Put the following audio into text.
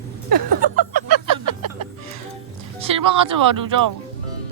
실망하지 마, 류정.